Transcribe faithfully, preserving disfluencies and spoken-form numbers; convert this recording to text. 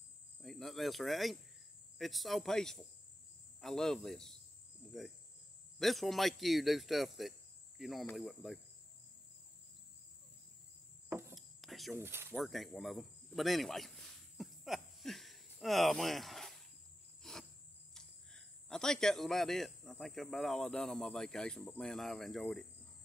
Ain't nothing else around. Ain't, it's so peaceful. I love this. Okay. This will make you do stuff that you normally wouldn't do. Sure, work ain't one of them. But anyway. Oh, man. I think that was about it. I think that's about all I've done on my vacation. But, man, I've enjoyed it.